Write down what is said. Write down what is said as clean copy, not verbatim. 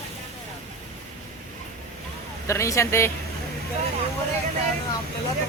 तर निशांत.